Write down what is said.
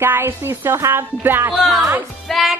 Guys, we still have backpacks.